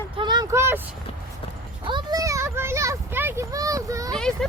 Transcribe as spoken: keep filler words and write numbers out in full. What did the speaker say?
Tamam, koş. Abla ya, böyle asker gibi oldu. Neyse.